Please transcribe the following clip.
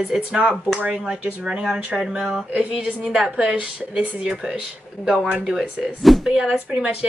It's not boring like just running on a treadmill. If you just need that push, this is your push. Go on, do it, sis. But yeah, that's pretty much it.